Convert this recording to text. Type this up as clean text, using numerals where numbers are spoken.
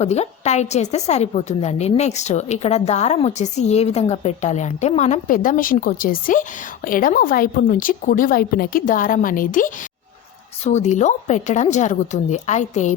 కొద్దిగా టైట్ చేస్తే సరిపోతుందండి. నెక్స్ట్ ఇక్కడ దారం వచ్చేసి ఏ విధంగా పెట్టాలి అంటే మనం పెద్ద మిషన్కి వచ్చేసి ఎడమ వైపు నుంచి కుడి వైపునకి దారం అనేది సూదిలో పెట్టడం జరుగుతుంది. అయితే